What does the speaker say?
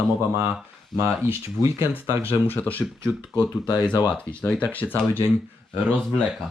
Zamowa ma iść w weekend, także muszę to szybciutko tutaj załatwić. No i tak się cały dzień rozwleka.